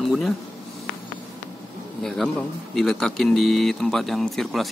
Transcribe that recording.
Embunnya ya gampang, diletakin di tempat yang sirkulasi.